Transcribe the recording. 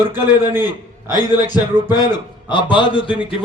దొరకలేదని 5 లక్షల రూపాయలు ఆ బాధితునికి.